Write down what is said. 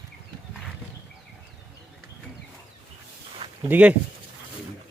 Dige.